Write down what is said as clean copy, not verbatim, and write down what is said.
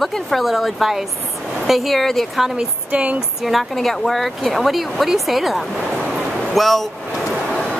Looking for a little advice. They hear the economy stinks, you're not going to get work. You know, what do you say to them? Well,